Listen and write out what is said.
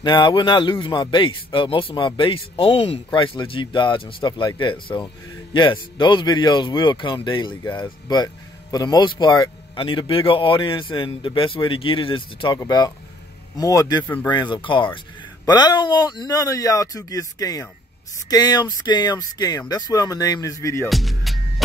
Now, I will not lose my base. Most of my base own Chrysler, Jeep, Dodge, and stuff like that. So, yes, those videos will come daily, guys. But for the most part, I need a bigger audience, and the best way to get it is to talk about more different brands of cars. But I don't want none of y'all to get scammed. Scam, scam, scam. That's what I'm going to name this video.